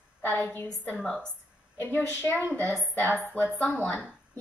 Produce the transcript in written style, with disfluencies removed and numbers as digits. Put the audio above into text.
that I use the most. If you're sharing this desk with someone,